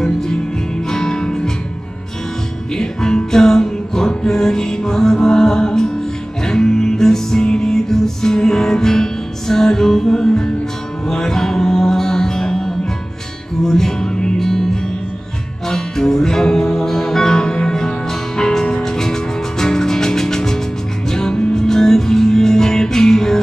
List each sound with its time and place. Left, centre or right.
0.8 s music: centre
2.7 s music: centre